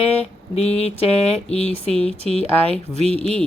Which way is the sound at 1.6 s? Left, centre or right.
Left.